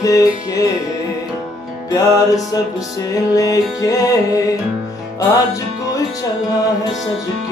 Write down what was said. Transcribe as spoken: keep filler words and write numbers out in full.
देखे प्यार सबसे लेके, आज कोई चला है सज।